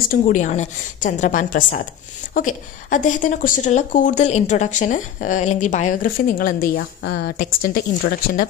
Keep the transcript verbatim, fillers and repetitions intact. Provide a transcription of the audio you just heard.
കൂടിയാണ് ചന്ദ്രഭാൻ പ്രസാദ്. ഓക്കെ, അദ്ദേഹത്തിനെ കുറിച്ചിട്ടുള്ള കൂടുതൽ ഇൻട്രൊഡക്ഷന് അല്ലെങ്കിൽ ബയോഗ്രഫി നിങ്ങൾ എന്ത് ചെയ്യുക, ടെക്സ്റ്റിന്റെ ഇൻട്രൊഡക്ഷന്റെ.